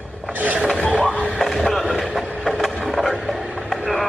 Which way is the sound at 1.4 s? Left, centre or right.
Centre.